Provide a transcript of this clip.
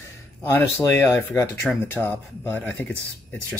Honestly, I forgot to trim the top, but I think it's just